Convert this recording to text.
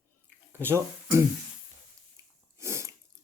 그래서.